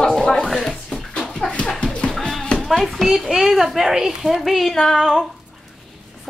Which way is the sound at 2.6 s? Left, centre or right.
Centre.